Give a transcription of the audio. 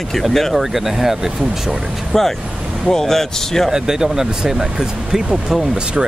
Thank you. And then we're going to have a food shortage. Right. Well, that's, yeah. And they don't understand that because people pulling the string.